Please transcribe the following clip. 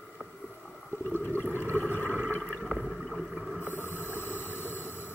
(no speech)